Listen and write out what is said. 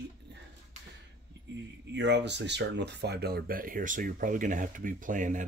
You're obviously starting with a $5 bet here, so you're probably going to have to be playing at